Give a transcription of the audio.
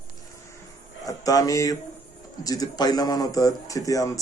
आता आम्ही जिथे पहिला मान होता तिथे आमचं.